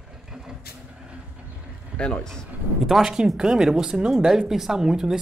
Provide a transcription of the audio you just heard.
É nóis. Então acho que em câmera você não deve pensar muito nesse